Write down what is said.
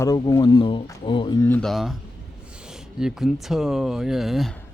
가로공원로입니다. 이 근처에